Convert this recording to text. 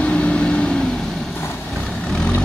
(no speech)